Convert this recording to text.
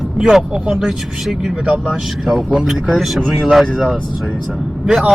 Yok, o konuda hiçbir şey girmedi Allah'a şükür. Ya o konuda dikkat et, uzun yıllar ceza alırsın söyleyeyim sana. Ve